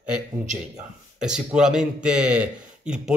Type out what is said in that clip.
È un genio. È sicuramente il